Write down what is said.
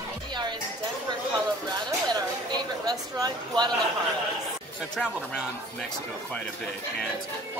We are in Denver, Colorado at our favorite restaurant, Guadalajara's. So I've traveled around Mexico quite a bit, and